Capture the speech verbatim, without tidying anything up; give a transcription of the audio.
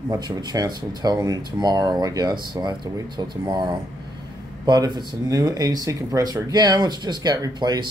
much of a chance he'll tell me tomorrow, I guess. So I have to wait till tomorrow. But if it's a new A C compressor again, which just got replaced,